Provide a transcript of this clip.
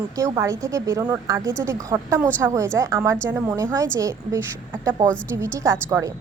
কেউ বাড়ি থেকে বেরোনোর আগে যদি ঘরটা মোছা হয়ে যায়, আমার যেন মনে হয় যে বেশ একটা পজিটিভিটি কাজ করে।